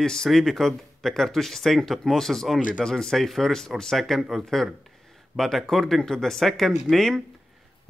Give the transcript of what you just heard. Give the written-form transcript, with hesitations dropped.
Three, because the cartouche is saying Thutmosis only, doesn't say first or second or third. But according to the second name,